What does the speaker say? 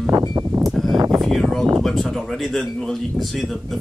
If you're on the website already, then well, you can see the